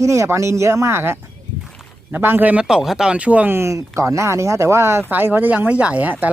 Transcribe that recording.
ที่นี่ปลานิลเยอะมากฮะ นะบางเคยมาตกฮะตอนช่วงก่อนหน้านี้ฮะแต่ว่าไซส์เขาจะยังไม่ใหญ่ฮะแต่